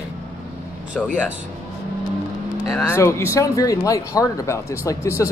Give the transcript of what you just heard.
So, yes. So you sound very lighthearted about this, like this doesn't.